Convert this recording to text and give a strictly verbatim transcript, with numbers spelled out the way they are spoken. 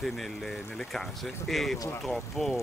Nelle, nelle case e purtroppo.